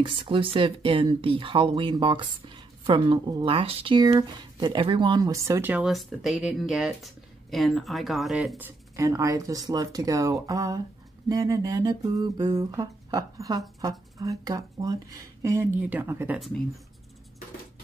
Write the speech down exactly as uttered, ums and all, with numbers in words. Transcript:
Exclusive in the Halloween box from last year that everyone was so jealous that they didn't get, and I got it, and I just love to go, ah, nana nana boo boo, ha ha ha ha, I got one and you don't. Okay, that's mean.